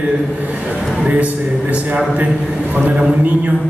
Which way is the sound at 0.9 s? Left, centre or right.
Right.